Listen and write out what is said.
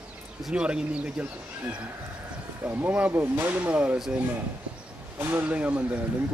Junior a ngi nii, nga jël ko. Waaw, moment boobu mooy li ma la wax rek, Seydina, am na li nga xamante ne dañ.